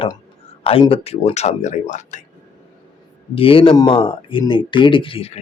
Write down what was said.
51ஆம் இறைவார்த்தை. ஏனம்மா என்னை தேடுகிறீர்கள்?